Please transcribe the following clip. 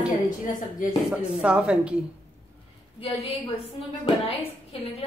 सब जैसे साफ है इनकी। ये एक बस में बनाए खेलने के लिए।